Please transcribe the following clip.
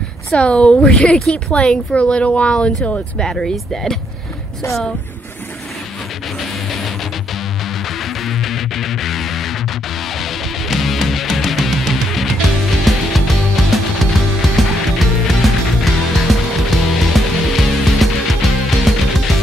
So we're gonna keep playing for a little while until its battery's dead. So.